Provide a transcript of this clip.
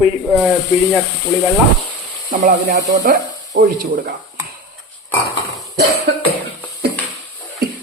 പിഴിഞ്ഞ പുളിവെള്ളം നമ്മൾ അതിനകത്തോട്ട് ഒഴിച്ചു കൊടുക്കണം.